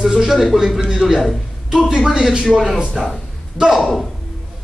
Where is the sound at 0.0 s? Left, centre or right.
Centre.